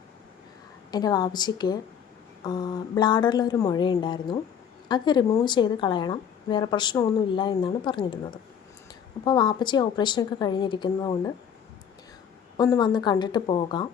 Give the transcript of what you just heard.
എൻ്റെ വാപ്പച്ചിക്ക് ബ്ലാഡറിലൊരു മുഴയുണ്ടായിരുന്നു. അത് റിമൂവ് ചെയ്ത് കളയണം, വേറെ പ്രശ്നമൊന്നുമില്ല എന്നാണ് പറഞ്ഞിരുന്നത്. അപ്പോൾ വാപ്പച്ചി ഓപ്പറേഷനൊക്കെ കഴിഞ്ഞിരിക്കുന്നതുകൊണ്ട് ഒന്ന് വന്ന് കണ്ടിട്ട് പോകാം.